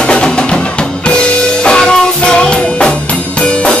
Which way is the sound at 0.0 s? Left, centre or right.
Centre.